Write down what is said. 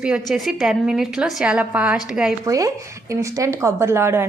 వచ్చేసి 10 మినిట్స్లో చాలా ఫాస్ట్గా అయిపోయే ఇన్స్టెంట్ కొబ్బరి లాడు.